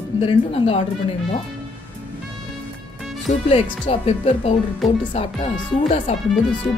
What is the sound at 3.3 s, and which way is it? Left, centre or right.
Speech, left.